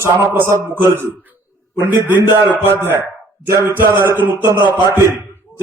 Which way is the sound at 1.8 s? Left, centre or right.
Right.